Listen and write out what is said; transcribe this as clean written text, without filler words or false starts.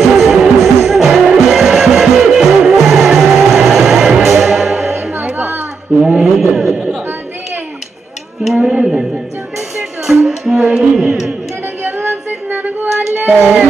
ಅದೇ ನಿನಗೆಲ್ಲ ಅನ್ಸೈತ್, ನನಗೂ ಅಲ್ಲೇ.